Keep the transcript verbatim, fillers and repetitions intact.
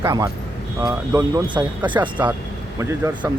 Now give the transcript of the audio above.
कामात दोन दोन सह्या कशा असतात? म्हणजे जर समजा.